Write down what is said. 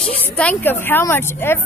Just think of how much